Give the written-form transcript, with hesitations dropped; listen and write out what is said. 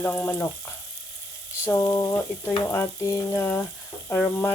Manok. So, ito yung ating.